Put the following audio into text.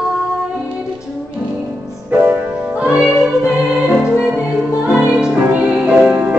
Dreams. I've lived within my dreams.